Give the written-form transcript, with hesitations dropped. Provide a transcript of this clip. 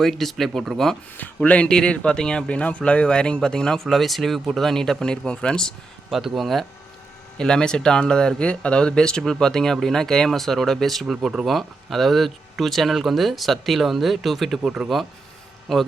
White display போட்டிருக்கோம். உள்ள interior பார்த்தீங்க அப்படின்னா ஃபுல்லாகவே வயரிங் பார்த்தீங்கன்னா ஃபுல்லாகவே ஸ்லீவ் போட்டு தான் நீட்டாக பண்ணியிருப்போம் ஃப்ரெண்ட்ஸ். பார்த்துக்கோங்க, எல்லாமே செட்டு ஆனில் தான் இருக்குது. அதாவது பேஸ் ட்ரிபிள் பார்த்தீங்க அப்படின்னா கேஎம்எஸ்ஆரோட பேஸ் ட்ரிபிள் போட்டிருக்கோம். அதாவது 2 சேனலுக்கு வந்து சக்தியில் வந்து 2 ஃபீட்டு போட்டிருக்கோம். ஓகே.